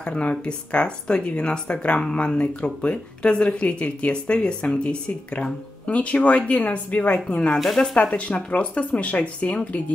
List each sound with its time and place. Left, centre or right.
0.0 s speech: left
7.5 s speech: centre
8.1 s speech: left